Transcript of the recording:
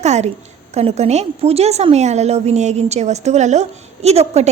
కారి. కనుకనే పూజా సమయాలలో వినియోగించే వస్తువులలో ఇదొక్కటే.